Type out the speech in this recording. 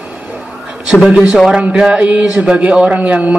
Sebagai seorang dai, sebagai orang yang